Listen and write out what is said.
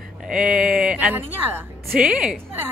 ¿Eres aniñada? Sí.